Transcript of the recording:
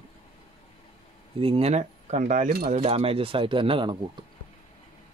ഇതിങ്ങനെ കണ്ടാലും അത് ഡാമേജസ് ആയിട്ട് തന്നെ കണക്കൂട്ടും.